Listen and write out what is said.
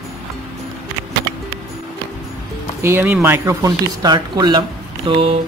এই আমি মাইক্রোফোনটি স্টার্ট করলাম। তো।